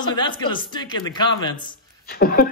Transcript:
Me that's going to stick in the comments.